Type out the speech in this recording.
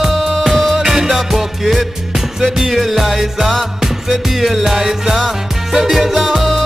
Hole in the bucket. Say dear Eliza, say dear Eliza, say there's a hole.